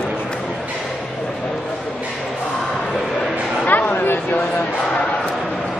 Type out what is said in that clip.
Come on, Evangelina.